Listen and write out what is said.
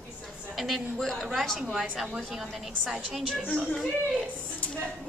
And then writing-wise, I'm working on the next Psy Changeling book. Yes.